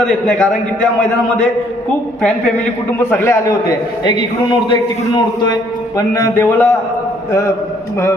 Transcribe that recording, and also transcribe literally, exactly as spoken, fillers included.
देत नाही, कारण की त्या मैदानामध्ये खूप फॅन फॅमिली, कुटुंब सगळे आले होते. एक इकडून ओढतोय, एक तिकडून ओढतोय, पण देवाला अ, अ,